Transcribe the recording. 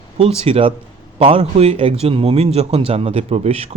পুলসিরাত পার হয়ে একজন মুমিন যখন জান্নাতে প্রবেশ।